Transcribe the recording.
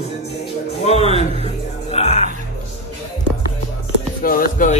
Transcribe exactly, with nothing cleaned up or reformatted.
One. Ah. Let's go, let's go.